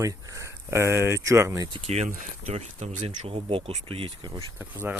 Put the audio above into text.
Чорний, тільки він трохи там з іншого боку стоїть. Коротше, так що зараз.